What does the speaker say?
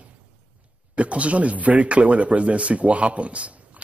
The Constitution is very clear when the president is sick, what happens.